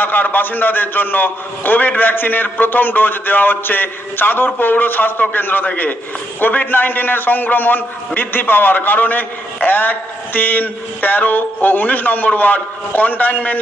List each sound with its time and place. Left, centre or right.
0.0 s a man's voice: left